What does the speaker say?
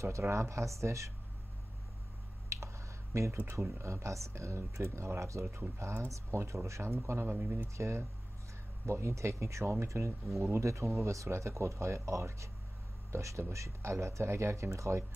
صورت رمپ هستش. می‌ریم تو toolpath، توی نوار ابزار toolpath point رو روشن می‌کنم و می‌بینید که با این تکنیک شما می‌تونید ورودتون رو به صورت کدهای arc داشته باشید. البته اگر که می‌خواید.